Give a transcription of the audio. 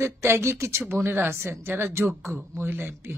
ত্যাগী কিছু বোনেরা আছেন যারা যোগ্য মহিলা এমপি।